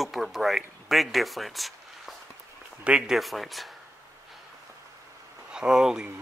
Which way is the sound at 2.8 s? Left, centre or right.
Right.